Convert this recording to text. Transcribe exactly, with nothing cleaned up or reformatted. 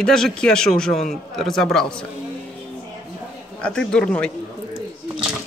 И даже Кеша уже он разобрался. А ты дурной.